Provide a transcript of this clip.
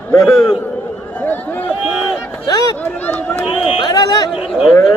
বহুত।